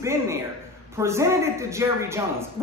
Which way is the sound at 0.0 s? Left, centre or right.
Centre.